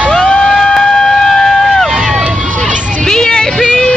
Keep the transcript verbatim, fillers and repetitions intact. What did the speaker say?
B A P.